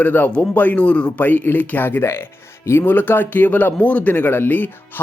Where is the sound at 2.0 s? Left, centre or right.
Left.